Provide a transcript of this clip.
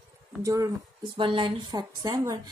जो one line facts हैं।